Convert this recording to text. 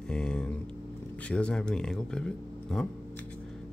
And she doesn't have any angle pivot? No?